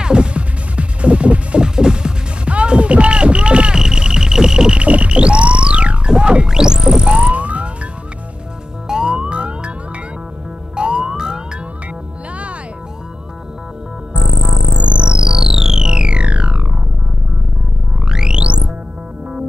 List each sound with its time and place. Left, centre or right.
0.0 s music: right
1.6 s music: right
2.4 s music: right
3.7 s music: right
4.7 s music: right
7.2 s music: right
8.8 s police car: right
9.3 s music: right
10.8 s police car: right
14.1 s music: right
16.2 s music: right
18.0 s music: right